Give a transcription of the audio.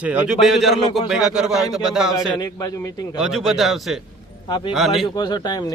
હજુ 2000 લોકો ભેગા કરવા હોય તો બધા આવશે. એક બાજુ મીટિંગ, હજુ બધા આવશે. આપ એક બાજુ કહો છો ટાઈમ.